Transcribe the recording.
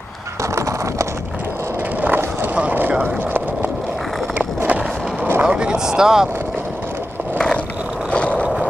Oh God. I hope you can stop.